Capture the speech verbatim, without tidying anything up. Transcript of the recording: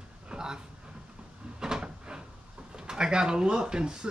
I, I gotta look and see.